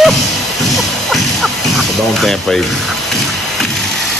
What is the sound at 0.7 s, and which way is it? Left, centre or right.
Music, centre.